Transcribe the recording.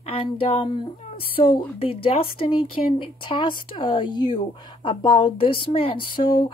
And so the destiny can test you about this man. So